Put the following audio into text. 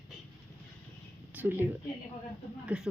चुलीवर कसं.